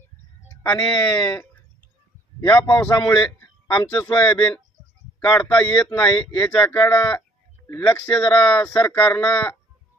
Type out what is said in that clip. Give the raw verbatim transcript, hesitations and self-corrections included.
आणि या पावसामुळे आमचं सोयाबीन काढता येत नाही. याच्याकडं लक्ष जरा सरकारनं.